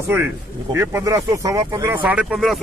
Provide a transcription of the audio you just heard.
सौ ही। ये 1500, 15.25, 15.5।